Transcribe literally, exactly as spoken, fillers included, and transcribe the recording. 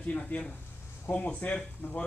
Aquí en la tierra. Cómo ser mejor.